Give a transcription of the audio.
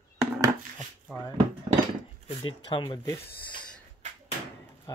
Alright, it did come with this.